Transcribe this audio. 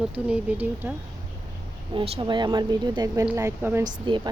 নতুন এই ভিডিওটা। সবাই আমার ভিডিও দেখবেন, লাইক কমেন্টস দিয়ে।